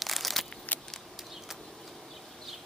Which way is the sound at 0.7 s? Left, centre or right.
Left.